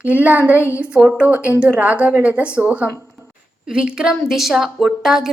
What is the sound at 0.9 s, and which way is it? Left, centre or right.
A woman's voice, centre.